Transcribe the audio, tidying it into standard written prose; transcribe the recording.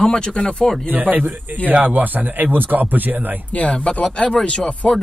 How much you can afford, you know. Yeah, but yeah, right, everyone's got a budget, haven't they? Yeah, but whatever is your affordable.